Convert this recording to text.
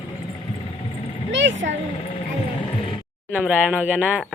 ನಮ್ಮ ರಾಯಣ್ಣ ಹೋಗ್ಯಾನ.